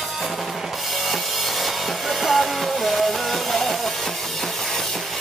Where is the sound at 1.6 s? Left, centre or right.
Centre.